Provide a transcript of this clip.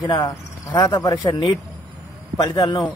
అర్హత పరీక్ష నీట్ ఫలితాలను.